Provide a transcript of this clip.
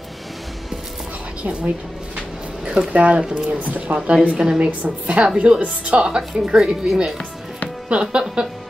Oh, I can't wait to cook that up in the Instant Pot. That is going to make some fabulous stock and gravy mix.